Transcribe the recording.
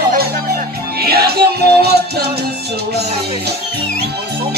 Ya gemotan selai.